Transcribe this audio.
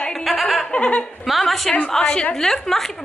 Mam, als je het lukt, mag je.